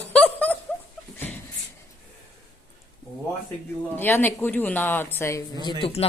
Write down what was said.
У вас як діла? Я не курю на цей Ну, YouTube, на.